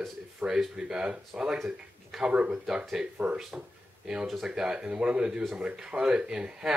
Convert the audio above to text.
It frays pretty bad. So I like to cover it with duct tape first, you know, just like that. And then what I'm going to do is I'm going to cut it in half.